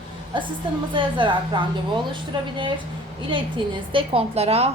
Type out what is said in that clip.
Asistanımıza yazarak randevu oluşturabilir. İlettiğiniz dekontlara